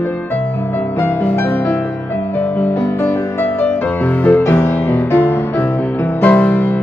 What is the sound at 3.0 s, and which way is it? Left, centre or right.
Music, left.